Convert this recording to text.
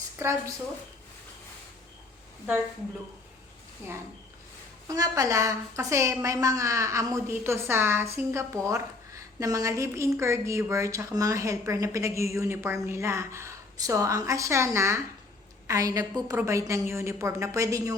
Scrub suit. Dark blue. Yan. O nga pala, kasi may mga amo dito sa Singapore na mga live-in caregiver tsaka mga helper na pinag-uniform nila. So, ang Asiana ay nagpo-provide ng uniform na pwede nyo